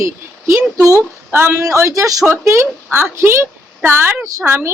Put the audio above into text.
কিন্তু ওই যে সতীন আখি, তার স্বামী।